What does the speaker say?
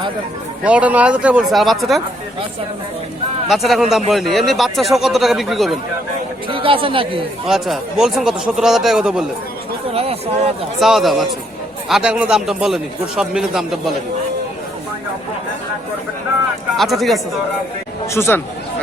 বড়টা 9,000 টাকা বলছে। আর বাচ্চাটা? বাচ্চাটা এখন দাম বলেনি। এমনি বাচ্চা সহ কত টাকা বিক্রি করবেন? ঠিক আছে নাকি? ও আচ্ছা, বলছেন কত? 70,000 টাকা কত বললেন? 70,000 চাওয়া দাম। আচ্ছা, আট এখনো দাম টাম বলেনি, সব মিলে দাম টাম বলেনি। আচ্ছা ঠিক আছে। সুসান।